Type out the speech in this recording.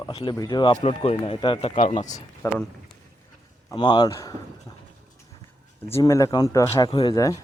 আসলে video upload করি না, এটা একটা কারণ আছে। কারণ আমার জিমেল অ্যাকাউন্টটা হ্যাক হয়ে যায়।